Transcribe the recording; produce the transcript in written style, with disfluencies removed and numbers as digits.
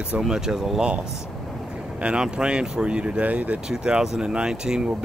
So much as a loss. And I'm praying for you today that 2019 will